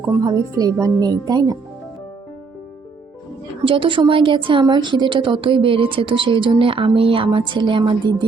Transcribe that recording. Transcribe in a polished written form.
ওরকমভাবে ফ্লেভার নেই, তাই না? যত সময় গেছে আমার খিদেটা ততই বেড়েছে। তো সেই জন্যে আমি, আমার ছেলে, আমার দিদি।